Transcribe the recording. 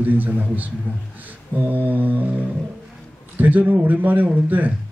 무대 인사를 하고 있습니다. 대전을 오랜만에 오는데.